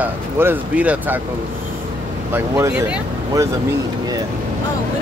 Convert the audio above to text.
What is birria tacos? Like, what is it? What is the meat? Yeah. Oh, we